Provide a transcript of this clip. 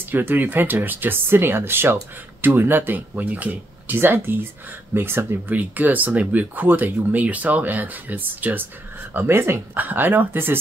Your 3D printers just sitting on the shelf doing nothing when you can design these, make something really good, something really cool that you made yourself, and it's just amazing. I know this is